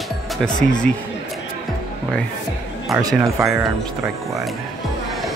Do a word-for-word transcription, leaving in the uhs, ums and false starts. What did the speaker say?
The C Z. Okay. Arsenal Firearms Strike one.